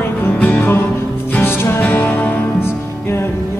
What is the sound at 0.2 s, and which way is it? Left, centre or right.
Music, left.